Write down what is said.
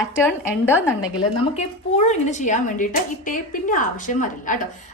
Pattern ഉണ്ടെന്നുണ്ടെങ്കിൽ നമുക്ക് എപ്പോഴും ഇങ്ങനെ ചെയ്യാൻ വേണ്ടിയിട്ട് ഈ ടേപ്പിന്റെ ആവശ്യം വരില്ല കേട്ടോ.